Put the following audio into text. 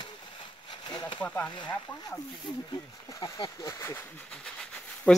É das fantasminhas já apanhado. Pois.